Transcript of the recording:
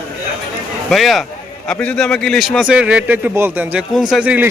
ভাইয়া, আপনি যদি আমাকে ইলিশ মাছের রেটটা একটু বলতেন যে কোন সাইজের ইলিশ।